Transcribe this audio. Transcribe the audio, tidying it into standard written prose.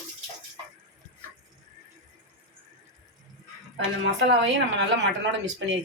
அந்த மசாலாவையும் நம்ம நல்லா மட்டனோட மிக்ஸ் பண்ணி.